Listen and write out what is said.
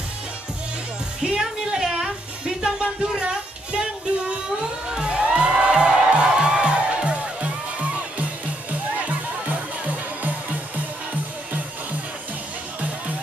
Kia Milea, Bintang Pantura, Dangdut.